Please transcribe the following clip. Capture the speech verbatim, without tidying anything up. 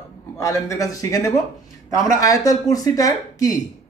আলেমদের কাছে শিখে নেব। তা আমরা আয়াতুল কুরসিটা কি?